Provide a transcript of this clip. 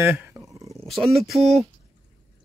썬루프.